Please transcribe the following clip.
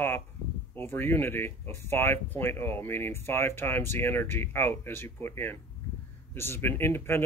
Over unity of 5.0, meaning 5 times the energy out as you put in. This has been independently.